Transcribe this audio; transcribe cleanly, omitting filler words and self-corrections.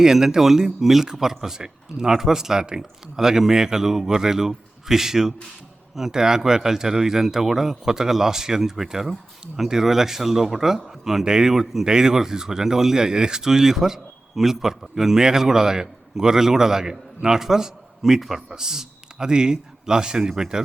ఏంటంటే only milk పర్పసే, not for slaughtering. అలాగే మేకలు, గొర్రెలు, ఫిష్ అంటే ఆక్వాకల్చర్ ఇదంతా కూడా కొత్తగా లాస్ట్ ఇయర్ నుంచి పెట్టారు. అంటే 20 లక్షల లోపల మనం డైరీ కూడా తీసుకోవచ్చు. అంటే only exclusively for milk purpose. Even మేకలు కూడా అలాగే, గొర్రెలు కూడా అలాగే, not for meat purpose. అది లాస్ట్ ఇయర్ నుంచి పెట్టారు.